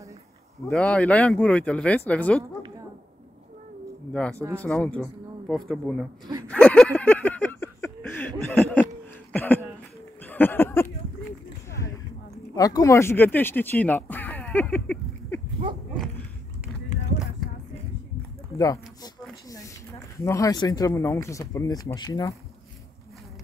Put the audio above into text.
Da, e la ea în gură, uite, îl vezi? L-ai văzut? Da. Da, s-a dus înăuntru. Poftă bună. Acum își gătește cina. Da. No, hai să intrăm înăuntru să pornesc mașina.